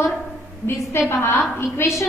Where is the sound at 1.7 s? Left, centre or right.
Left.